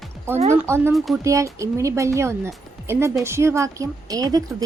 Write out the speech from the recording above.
ഒന്നും ഒന്നും കൂട്ടിയാൽ ഇമ്മിണി ബല്യ ഒന്ന് എന്ന ബഷീർ വാക്യം ഏത് കൃതി?